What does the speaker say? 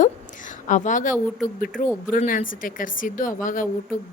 ಆವಾಗ ಊಟಕ್ಕೆ ಬಿಟ್ಟರು. ಒಬ್ರನ್ನ ಅನಿಸುತ್ತೆ ಕರೆಸಿದ್ದು, ಆವಾಗ ಊಟಕ್ಕೆ.